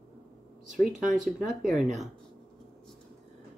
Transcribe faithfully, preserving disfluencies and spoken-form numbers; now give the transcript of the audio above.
Three times I've been up here now.